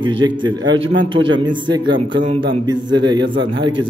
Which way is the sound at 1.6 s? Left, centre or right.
Centre.